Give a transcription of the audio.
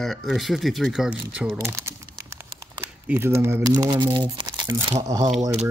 There's 53 cards in total. Each of them have a normal and a holo.